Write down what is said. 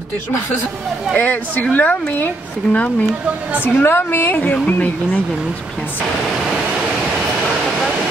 Ρωτήσουμε αυτό. Συγγνώμη. Συγγνώμη. Συγγνώμη. Έχουν γίνει αγενείς πια.